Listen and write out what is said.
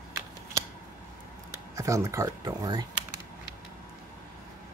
I found the cart, don't worry.